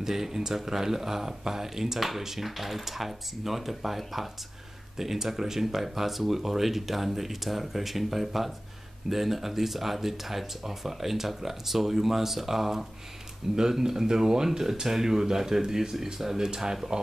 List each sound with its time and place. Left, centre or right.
0.0 s speech: centre